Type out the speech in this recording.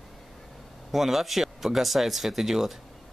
Вон вообще погасает светодиод.